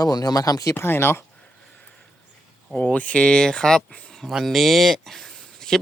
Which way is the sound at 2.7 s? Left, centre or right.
Left.